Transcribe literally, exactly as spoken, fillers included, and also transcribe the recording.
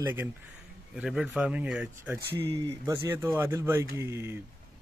लेकिन rabbit farming अच्छी, बस ये तो आदिल भाई की।